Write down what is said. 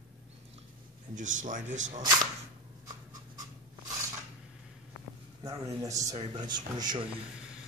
And just slide this off. Not really necessary, but I just want to show you.